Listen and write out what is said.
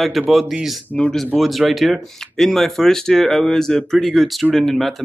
About these notice boards right here. In my first year, I was a pretty good student in mathematics.